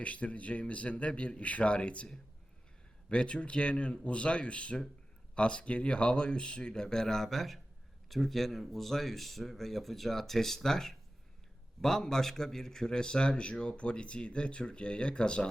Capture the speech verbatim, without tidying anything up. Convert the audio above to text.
Gerçekleştireceğimizin de bir işareti. Ve Türkiye'nin uzay üssü, askeri hava üssüyle beraber Türkiye'nin uzay üssü ve yapacağı testler bambaşka bir küresel jeopolitiği de Türkiye'ye kazandırdı.